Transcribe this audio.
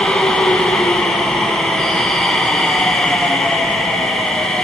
(no speech)